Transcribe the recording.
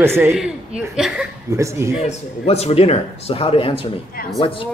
USA. USA. What's for dinner? So how to answer me? What's